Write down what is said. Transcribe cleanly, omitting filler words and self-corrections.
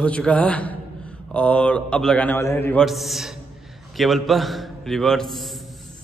हो चुका है और अब लगाने वाले हैं रिवर्स केबल पर रिवर्स।